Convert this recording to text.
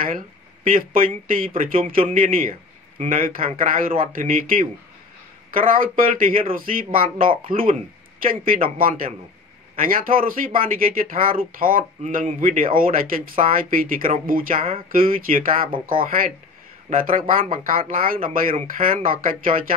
លពាសពេញទីប្រជុំជននានានៅខាងក្រៅរដ្ឋធានីគីវ ក្រោយពេលទាហានរុស្ស៊ីបានដកខ្លួនចេញពីតំបន់ទាំងនោះ។ អាជ្ញាធររុស្ស៊ីបាននិយាយទៀតថា រូបថតនិងវីដេអូដែលចេញផ្សាយពីទីក្រុងប៊ូចា គឺជាការបង្កហេតុដែលត្រូវបានបង្កើតឡើងដើម្បីរំខានដល់កិច្ចចរចា។